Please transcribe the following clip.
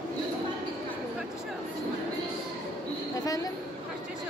Kaç yaş almış? Efendim? Kaç yaş?